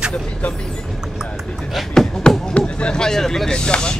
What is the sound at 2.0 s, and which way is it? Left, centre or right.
Speech, centre.